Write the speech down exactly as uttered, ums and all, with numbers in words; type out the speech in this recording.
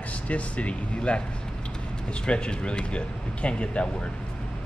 Elasticity, elax. It stretches really good. You can't get that word.